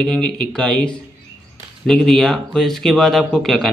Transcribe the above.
लिखेंगे 21 लिख दिया। और इसके बाद आपको क्या करना।